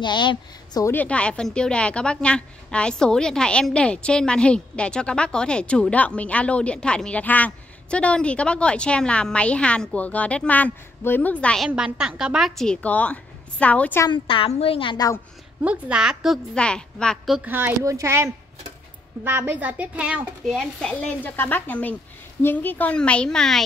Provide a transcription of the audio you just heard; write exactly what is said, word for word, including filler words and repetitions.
Nhà em số điện thoại ở phần tiêu đề các bác nha. Đấy, số điện thoại em để trên màn hình để cho các bác có thể chủ động mình alo điện thoại để mình đặt hàng. Chốt đơn thì các bác gọi cho em là máy hàn của Gdesman với mức giá em bán tặng các bác chỉ có sáu trăm tám mươi ngàn đồng. Mức giá cực rẻ và cực hời luôn cho em. Và bây giờ tiếp theo thì em sẽ lên cho các bác nhà mình những cái con máy mài.